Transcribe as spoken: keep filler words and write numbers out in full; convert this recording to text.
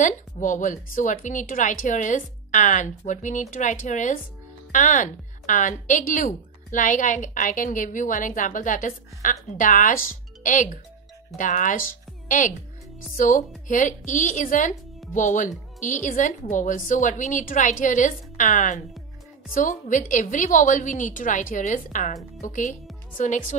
Vowel. So what we need to write here is an. What we need to write here is an. An igloo. Like I, I can give you one example, that is dash egg, dash egg. So here E is an vowel. E is an vowel. So what we need to write here is an. So with every vowel we need to write here is an. Okay. So next.